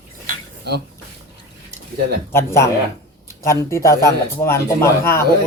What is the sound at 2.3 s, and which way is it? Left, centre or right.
Speech, centre.